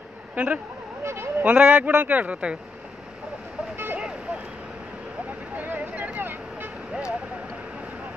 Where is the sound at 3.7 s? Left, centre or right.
Right.